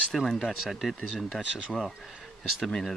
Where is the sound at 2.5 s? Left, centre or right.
Centre.